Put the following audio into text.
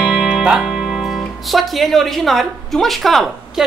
Tá? Só que ele é originário de uma escala, que é